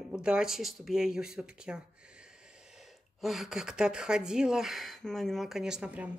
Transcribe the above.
Удачи, чтобы я ее все-таки как-то отходила. Она, конечно, прям